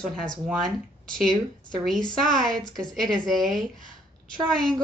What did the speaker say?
This one has 1, 2, 3 sides because it is a triangle.